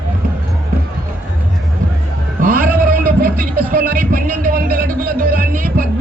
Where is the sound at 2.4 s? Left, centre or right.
Right.